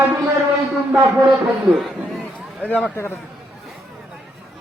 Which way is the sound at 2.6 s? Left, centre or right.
Left.